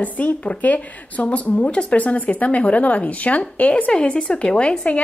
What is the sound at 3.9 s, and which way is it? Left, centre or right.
A woman's voice, centre.